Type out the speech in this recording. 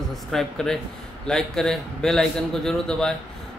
Subscribe करें, like करें, bell icon को ज़रूर दबाएं।